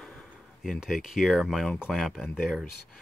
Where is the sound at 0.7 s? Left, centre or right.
Centre.